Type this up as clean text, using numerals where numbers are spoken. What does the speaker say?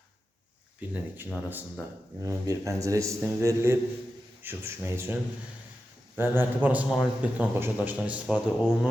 1 ilə 2-nin arasında ümumi bir pəncərə sistemi verilib işıq düşmək üçün. Və mərtəbə arası monolit beton qoşa daşdan istifadə olunub.